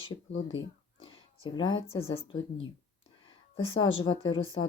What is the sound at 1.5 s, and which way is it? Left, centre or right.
Speech, centre.